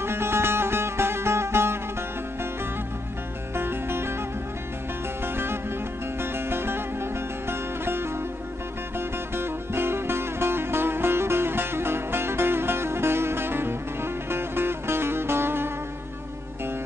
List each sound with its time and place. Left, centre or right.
0.0 s music: right
3.5 s music: right
5.2 s music: right
9.3 s music: right